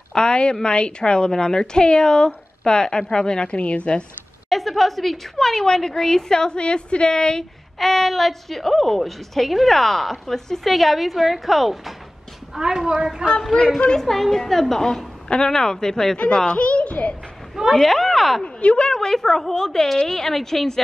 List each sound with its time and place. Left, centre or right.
0.1 s a woman's voice: left
3.4 s a woman's voice: left
4.5 s a woman's voice: centre
6.5 s a woman's voice: left
7.8 s a woman's voice: centre
10.7 s a woman's voice: centre
12.5 s speech: centre
13.9 s a woman's voice: centre
15.2 s a woman's voice: left
16.5 s a child's voice: left
17.7 s a woman's voice: centre
18.6 s a woman's voice: left
18.9 s a woman's voice: centre